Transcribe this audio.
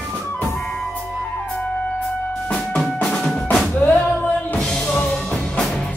And when you go.